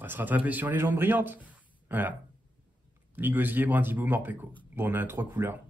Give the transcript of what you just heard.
On va se rattraper sur les jambes brillantes. Voilà. Ligosier, Brindibou, Morpeko. Bon, on a trois couleurs.